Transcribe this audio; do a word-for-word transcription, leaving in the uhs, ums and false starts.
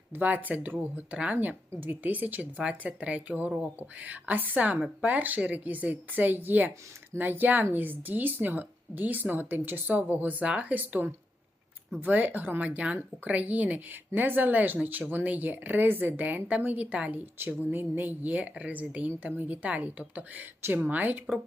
двадцять другого травня дві тисячі двадцять третього року. А саме перший реквізит – це є наявність дійсного, дійсного тимчасового захисту в громадян України, незалежно, чи вони є резидентами в Італії, чи вони не є резидентами в Італії, тобто чи мають